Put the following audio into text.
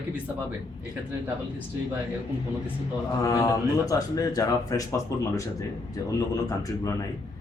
কি ভিসা পাবে? এক্ষেত্রে ট্রাভেল হিস্ট্রি বা এরকম কোনো কিছু তো মূলত আসলে যারা ফ্রেশ পাসপোর্ট মালয়েশিয়াতে, যে অন্য কোনো কান্ট্রিগুলো নাই।